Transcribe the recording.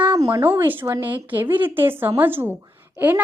મનોવિશ્વને કેવી રીતે સમજવું એના.